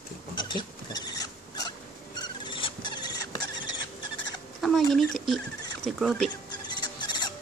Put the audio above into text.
Okay. Come on, you need to eat to grow big.